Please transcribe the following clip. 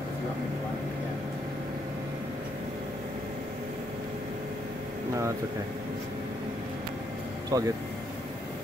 If you want me to run it again. No, it's okay. It's all good.